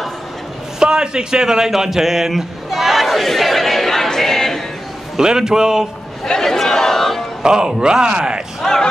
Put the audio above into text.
5, 6, 7, 8, 9, 10. 5, 6, 7, 8, 9, 10. 11, 12. 11, 12. All right.